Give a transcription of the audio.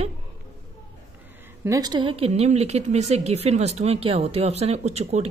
Next है कि निम्नलिखित में से गिफिन वस्तुएं क्या होती है? ऑप्शन है उच्च कोटि